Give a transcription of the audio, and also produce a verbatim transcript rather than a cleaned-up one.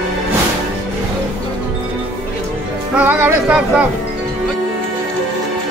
வாங்க அப்படியே stop stop.